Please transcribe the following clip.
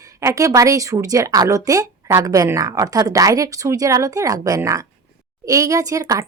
একেবারেই সূর্যের আলোতে রাখবেন না, অর্থাৎ ডাইরেক্ট সূর্যের আলোতে রাখবেন না। এই গাছের।